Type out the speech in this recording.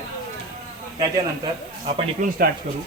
त्याच्यानंतर आपण इकडून स्टार्ट करू.